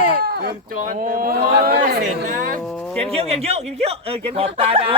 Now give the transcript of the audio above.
เติมจอนเติมจอนไม่เสร็จนะ เขียนคิ้วเขียนคิ้วเขียนคิ้วเออเขียน ขอบตาดำ